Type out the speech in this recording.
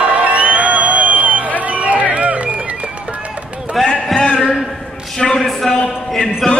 That pattern showed itself in those